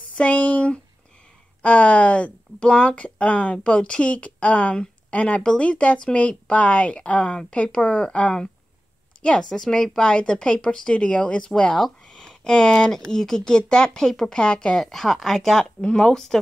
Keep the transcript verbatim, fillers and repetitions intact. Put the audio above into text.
Same uh, Blanc uh, Boutique, um, and I believe that's made by um, Paper, um, yes, it's made by the Paper Studio as well. And you could get that paper packet. I got most of.